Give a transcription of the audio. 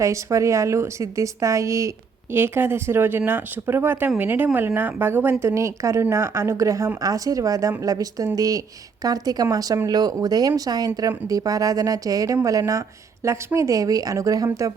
ఐశ్వర్యాలు సిద్ధిస్తాయి. ఏకాదశి రోజున సుప్రభాతం వినడం వలన భగవంతుని కరుణ, అనుగ్రహం, ఆశీర్వాదం లభిస్తుంది. కార్తీక మాసంలో ఉదయం సాయంత్రం దీపారాధన చేయడం వలన లక్ష్మీదేవి అనుగ్రహంతో.